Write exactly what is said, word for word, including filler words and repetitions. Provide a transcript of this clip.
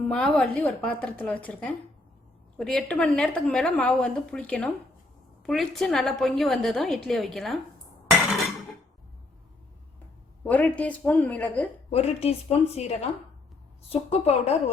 மாவு அள்ளி ஒரு பாத்திரத்தில் வச்சுருக்கேன். ஒரு எட்டு மணி நேரத்துக்கு மேலே மாவு வந்து புளிக்கணும். புளிச்சு நல்லா பொங்கி வந்ததும் இட்லியை வைக்கலாம். ஒரு டீஸ்பூன் மிளகு, ஒரு டீஸ்பூன் சீரகம், சுக்கு பவுடர்.